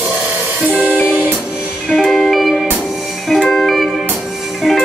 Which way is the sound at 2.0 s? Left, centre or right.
Centre.